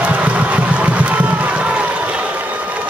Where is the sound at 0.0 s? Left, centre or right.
Right.